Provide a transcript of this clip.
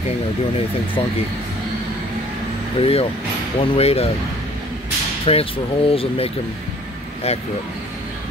Or doing anything funky. There you go. One way to transfer holes and make them accurate.